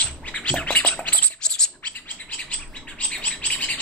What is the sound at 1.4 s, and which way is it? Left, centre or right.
Bird, centre.